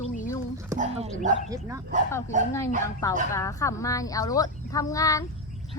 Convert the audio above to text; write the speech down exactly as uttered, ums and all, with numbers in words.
ยุ่งมียุ่ง เขากินเนาะทิพย์เนาะ เขากินง่ายมีอังเป่ากาขับมานี่เอารถทำงาน